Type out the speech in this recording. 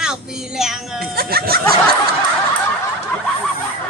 好鼻梁哦。